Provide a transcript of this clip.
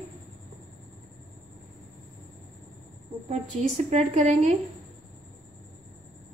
ऊपर चीज़ स्प्रेड करेंगे।